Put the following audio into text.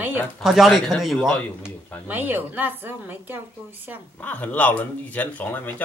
没有。他家里肯定有啊。有没有？没有，那时候没照过相。那很老人，以前从来没照。